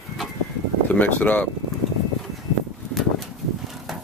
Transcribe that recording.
to mix it up.